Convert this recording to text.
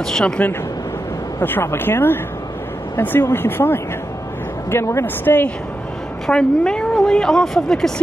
Let's jump in the Tropicana and see what we can find. Again, we're gonna stay primarily off of the casino.